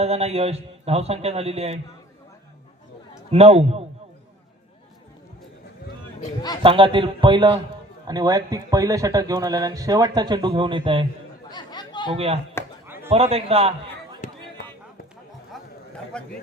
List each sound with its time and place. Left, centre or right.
0.0 s a man's voice: right
3.3 s a man's voice: right
6.6 s a man's voice: right
11.5 s chatter: centre
12.1 s a man's voice: right
14.2 s a sound: left
15.5 s chatter: centre
16.1 s a man's voice: centre